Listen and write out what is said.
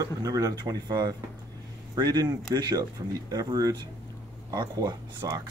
Numbered out of 25. Braden Bishop from the Everett AquaSox.